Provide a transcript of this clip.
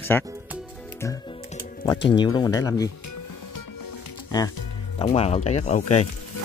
Sắc. Đó. Quá trời nhiều luôn, mình để làm gì? À, tổng hòa lậu trái rất là ok.